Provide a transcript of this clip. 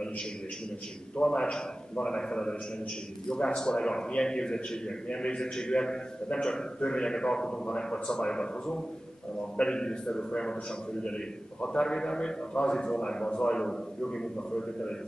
Mennyiségű és minőségű tolmács, van-e megfelelő és mennyiségű jogász kollega, milyen képzettségűek, milyen végzettségűek. Tehát nem csak törvényeket alkotunk, hanem vagy szabályokat hozunk, hanem a belügyminiszter úr folyamatosan felügyeli a határvédelmét, a tranzitzónákban zajló jogi munka föltételeit.